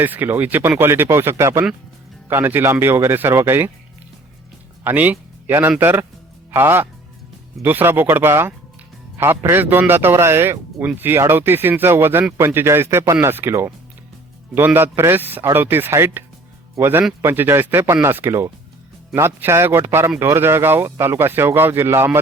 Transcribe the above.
40 kilo. हिची पण quality पाहू शकता आपण, कानाची लांबी वगैरे सर्व काही. आणि यानंतर हा दुसरा बोकड पहा. हा फ्रेश दोन दातावर आहे. उंची 38 इंच, वजन 45 ते 50 किलो. दोन दात फ्रेश, 38 हाईट, वजन 45 ते 50 किलो. नाथ छाया गोट फार्म, ढोर जळगाव, तालुका शेवगाव, जिल्हा अहमद.